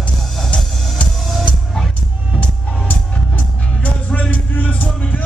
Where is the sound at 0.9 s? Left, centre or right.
Left.